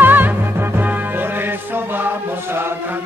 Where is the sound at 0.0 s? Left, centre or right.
Right.